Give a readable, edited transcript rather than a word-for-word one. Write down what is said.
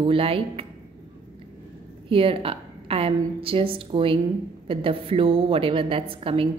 Like here I am just going with the flow, whatever that's coming.